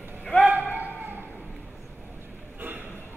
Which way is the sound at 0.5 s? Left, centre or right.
Right.